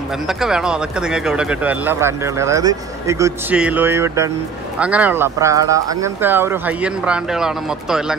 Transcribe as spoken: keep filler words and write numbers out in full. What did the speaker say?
എന്തൊക്കെ വേണോ അതൊക്കെ നിങ്ങൾക്ക് ഇവിടെ കിട്ടും, എല്ലാ ബ്രാൻഡുകളും. അതായത് ഈ ഗുച്ചി, ലൂയി വിട്ടൺ, അങ്ങനെയുള്ള പ്രാഡ, അങ്ങനത്തെ ആ ഒരു ഹൈ എൻഡ് ബ്രാൻഡുകളാണ് മൊത്തം എല്ലാം.